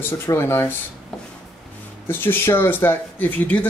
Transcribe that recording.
This looks really nice. This just shows that if you do the